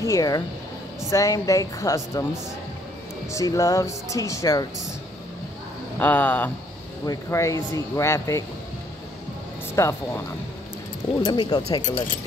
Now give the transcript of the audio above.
Here, same day customs. She loves t-shirts with crazy graphic stuff on them. Ooh, let me go take a look at